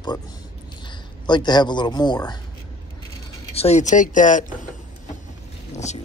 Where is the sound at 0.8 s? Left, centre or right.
Centre.